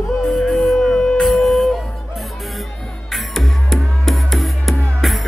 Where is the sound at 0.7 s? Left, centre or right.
Centre.